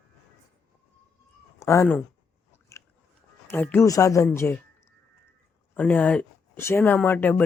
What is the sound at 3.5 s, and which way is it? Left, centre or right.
Speech, centre.